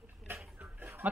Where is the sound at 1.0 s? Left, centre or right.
Right.